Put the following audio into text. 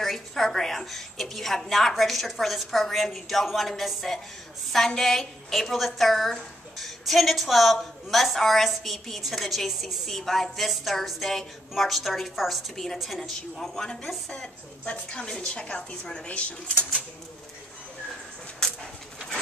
Program. If you have not registered for this program, you don't want to miss it. Sunday, April the 3rd, 10 to 12, must RSVP to the JCC by this Thursday, March 31st, to be in attendance. You won't want to miss it. Let's come in and check out these renovations.